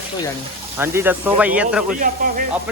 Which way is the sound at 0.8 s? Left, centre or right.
Centre.